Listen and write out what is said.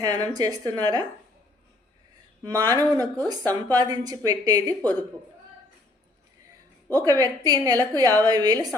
ధ్యానం చేస్తున్నారా? మానవునకు సంపాదించి పెట్టేది పొదుపు. ఒక వ్యక్తి నెలకు 50,000.